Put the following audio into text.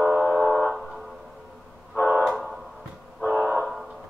(no speech)